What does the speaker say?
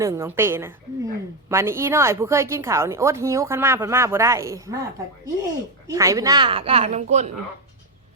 หนึ่งน้องเตนะ อืม มานี่อีน้อยผู้เคยกินข้าวนี่อดหิวคันมาเพิ่นมาบ่ได้ มาผัดอี หายไปหน้ากากน้ำก้น